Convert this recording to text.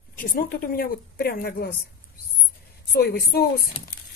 Чеснок тут у меня вот прям на глаз. Соевый соус.